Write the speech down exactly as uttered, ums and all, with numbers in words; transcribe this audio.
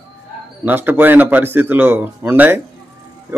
నష్టపోయిన పరిస్థితులు ఉన్నాయి.